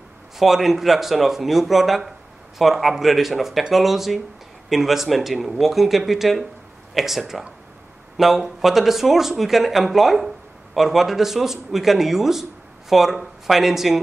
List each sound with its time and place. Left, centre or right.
0.4 s speech: centre